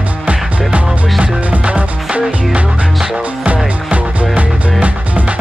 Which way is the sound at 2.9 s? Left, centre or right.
Centre.